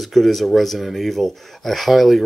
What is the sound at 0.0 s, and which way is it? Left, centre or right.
Speech, centre.